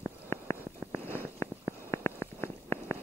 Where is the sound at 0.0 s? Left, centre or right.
Left.